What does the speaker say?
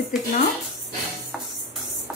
சேர்த்துக்கலாம்.